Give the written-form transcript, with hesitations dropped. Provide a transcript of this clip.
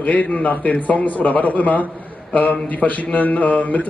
Reden, nach den Songs oder was auch immer, die verschiedenen mit.